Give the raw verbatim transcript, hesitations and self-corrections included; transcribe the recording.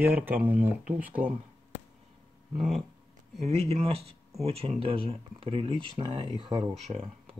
Ярком и на тусклом. Но видимость очень даже приличная и хорошая.